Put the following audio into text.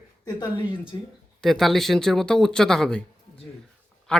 43 ইঞ্চি। 43 ইঞ্চির মতো উচ্চতা হবে। জি।